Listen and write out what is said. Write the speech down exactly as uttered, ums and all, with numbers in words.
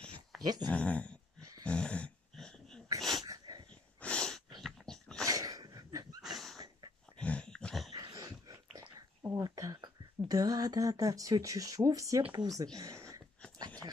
Джесси. Вот так. Да, да, да, все чешу, все пузы.